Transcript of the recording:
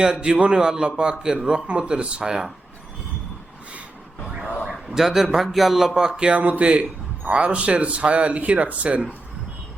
জীবনেও আল্লাহ পাকের রহমতের ছায়া। যাদের ভাগ্যে আল্লাহ পাক কেয়ামতে আরশের ছায়া লিখে রাখছেন।